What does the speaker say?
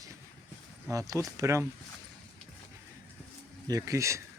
А тут прям якийсь.